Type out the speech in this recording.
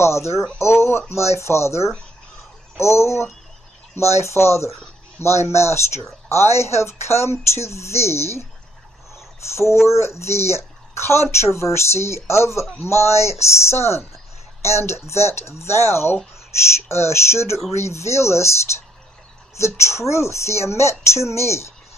Father, O my Father, O my Father, my Master, I have come to thee for the controversy of my son, and that thou should revealest the truth, the emet, to me.